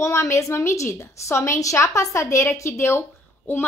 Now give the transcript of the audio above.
Com a mesma medida, somente a passadeira que deu uma